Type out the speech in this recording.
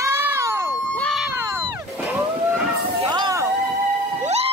Oh! Wow! Oh!